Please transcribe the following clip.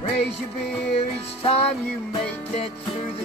Raise your beer each time you make it through the